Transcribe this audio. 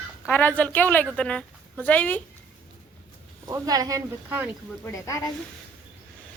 કારાજલ, કેવું લાગ્યું તને? મજા આવી? ઓગાળ હે ને, ખાવાની ખબર પડે કા રાજુ?